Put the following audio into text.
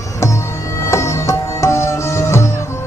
(no speech)